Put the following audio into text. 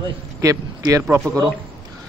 Care proper करो।